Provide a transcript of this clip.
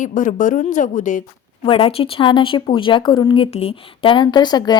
भरभरून जगू देत. वडाची छान अशी पूजा करून घेतली. त्यानंतर सगळ्या.